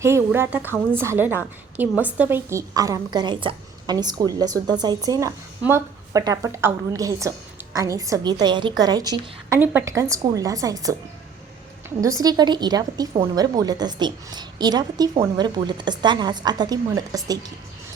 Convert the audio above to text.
हे एवढं आता खाऊन झालं ना की मस्तपैकी आराम करायचा आणि स्कूललासुद्धा जायचं आहे ना, मग पटापट आवरून घ्यायचं आणि सगळी तयारी करायची आणि पटकन स्कूलला जायचं. दुसरीकडे इरावती फोनवर बोलत असते. इरावती फोनवर बोलत असतानाच आता ती म्हणत असते की.